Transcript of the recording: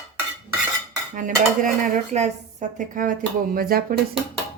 અને બાજરાના રોટલા સાથે ખાવાથી બહુ મજા પડે છે.